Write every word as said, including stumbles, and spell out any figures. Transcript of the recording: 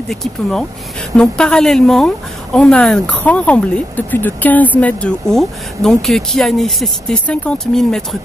D'équipement. Donc parallèlement, on a un grand remblai de plus de quinze mètres de haut, donc qui a nécessité cinquante mille mètres.